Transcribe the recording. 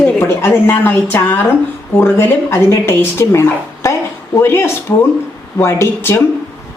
പൊടി അതെന്നാന്നോ ഈ ചാറും കുറുകലും അതിന്റെ ടേസ്റ്റും വേണം. അപ്പം 1 സ്പൂൺ വടിച്ചും.